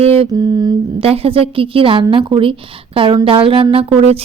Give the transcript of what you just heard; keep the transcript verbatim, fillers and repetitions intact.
দেখা যাক কী কী রান্না করি, কারণ ডাল রান্না করেছি।